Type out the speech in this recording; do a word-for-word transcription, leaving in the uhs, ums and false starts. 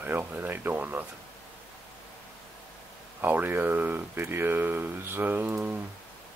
Hell, it ain't doing nothing. Audio, video, zoom.